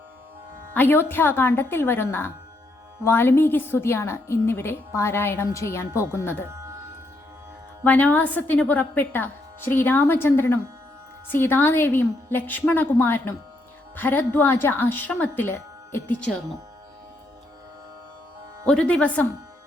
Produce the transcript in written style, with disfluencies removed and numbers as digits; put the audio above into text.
അയോധ്യാകാണ്ഡത്തിൽ വരുന്ന വാൽമീകി സ്തുതിയാണ് ഇന്നിവിടെ പാരായണം ചെയ്യാൻ പോകുന്നത്. വനവാസത്തിന് പുറപ്പെട്ട ശ്രീരാമചന്ദ്രനും സീതാദേവിയും ലക്ഷ്മണകുമാരനും ഭരദ്വാജ ആശ്രമത്തിൽ എത്തിച്ചേർന്നു. ഒരു ദിവസം